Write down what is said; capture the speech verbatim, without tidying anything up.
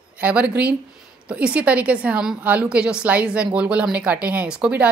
Evergreen. तो इसी तरीके से हम आलू के जो स्लाइस हैं गोल गोल हमने काटे हैं इसको भी डाल।